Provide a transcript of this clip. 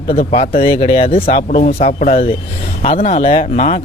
பார்த்ததே கிடையாது, சாப்பிடவும் சாப்பிடாது. அதனால் நான்